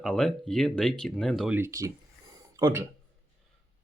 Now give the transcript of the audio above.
Але є деякі недоліки. Отже,